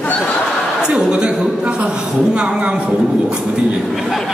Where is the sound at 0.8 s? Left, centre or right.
Right.